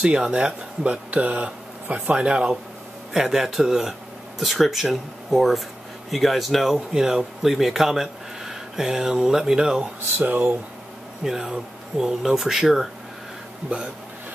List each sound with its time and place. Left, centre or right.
0.0 s speech: centre
10.1 s speech: right
11.2 s speech: centre